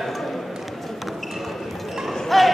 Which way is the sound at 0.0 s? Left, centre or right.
Centre.